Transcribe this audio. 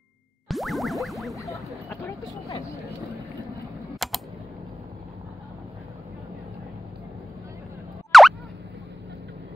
アトラクションかよ。